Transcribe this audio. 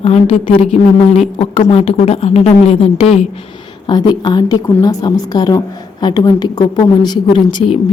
Aunty తిరిగి మిమ్మల్ని ఒక్క మాట కూడా అనడం లేదంటే అది ఆంటీకున్న సంస్కారం. అటువంటి గొప్ప మనిషి గురించి.